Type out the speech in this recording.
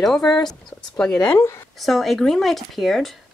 Over, so let's plug it in. So a green light appeared.